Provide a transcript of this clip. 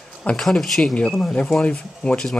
I'm kind of cheating you at the moment. Everyone who watches my